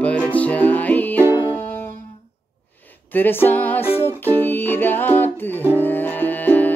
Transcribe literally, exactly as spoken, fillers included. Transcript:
परछाइयाँ तेरे सांसों की रात है।